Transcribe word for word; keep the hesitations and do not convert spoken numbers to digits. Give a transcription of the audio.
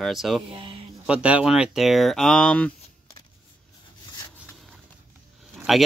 Card, so Yeah, put that one right there. Um, I guess.